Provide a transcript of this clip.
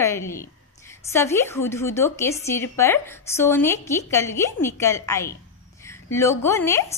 कर ली। सभी हुदहुदों के सिर पर सोने की कलगी निकल आई। लोगों ने।